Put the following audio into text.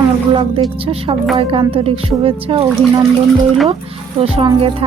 আমার ব্লগ দেখছো সবাইকে আন্তরিক শুভেচ্ছা অভিনন্দন রইল। তো সঙ্গে।